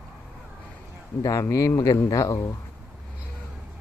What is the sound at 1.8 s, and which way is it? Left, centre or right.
Speech, left.